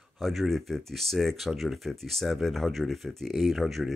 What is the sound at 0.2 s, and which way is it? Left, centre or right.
Speech, centre.